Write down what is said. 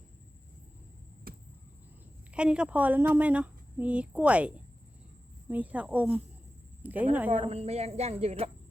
แค่นี้ก็พอแล้วเนาะแม่เนาะมีกล้วย มีชะอม เดี๋ยวหน่อย มะละกอมันไม่ยั่งยืนหรอก